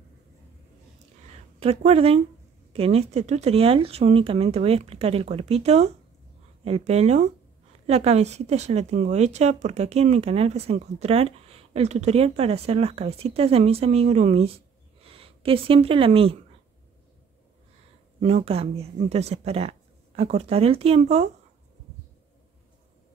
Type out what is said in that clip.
Recuerden que en este tutorial yo únicamente voy a explicar el cuerpito, el pelo, la cabecita ya la tengo hecha porque aquí en mi canal vas a encontrar el tutorial para hacer las cabecitas de mis amigurumis, que es siempre la misma, no cambia. Entonces, para acortar el tiempo,